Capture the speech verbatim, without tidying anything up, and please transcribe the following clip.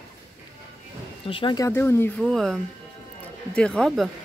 Je vais regarder au niveau euh, des robes.